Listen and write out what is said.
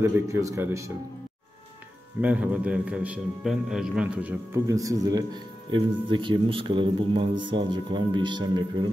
De bekliyoruz kardeşlerim. Merhaba değerli kardeşlerim, ben Ercüment Hoca. Bugün sizlere evinizdeki muskaları bulmanızı sağlayacak olan bir işlem yapıyorum.